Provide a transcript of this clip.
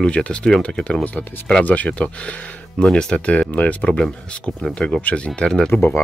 Ludzie testują takie termostaty, sprawdza się to. No niestety, no jest problem z kupnem tego przez internet.